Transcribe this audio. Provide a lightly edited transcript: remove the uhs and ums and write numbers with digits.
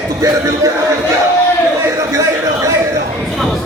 계속 때려, 계속 때려, 계속 때려, 계속 때려, 계속 때려, 계속 때려.